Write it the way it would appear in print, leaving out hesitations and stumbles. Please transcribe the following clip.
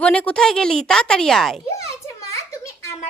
জীবনে কোথায় গেলি? তাড়াতাড়ি আয়। কি হয়েছে মা? তুমি আমার